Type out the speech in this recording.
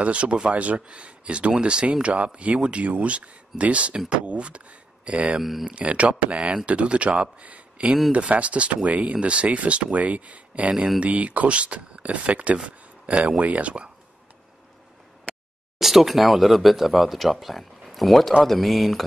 Another supervisor is doing the same job, he would use this improved job plan to do the job in the fastest way, in the safest way, and in the cost-effective way as well. Let's talk now a little bit about the job plan. What are the main